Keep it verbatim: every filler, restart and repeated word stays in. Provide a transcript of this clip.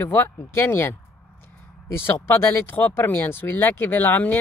Le voit gagnant. Il sort pas dans les trois premiers. Celui-là qui va le ramener.